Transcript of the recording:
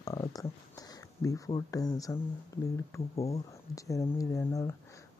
Earth before tensions lead to war. Jeremy Renner.